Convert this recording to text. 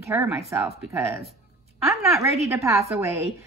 Care of myself because I'm not ready to pass away.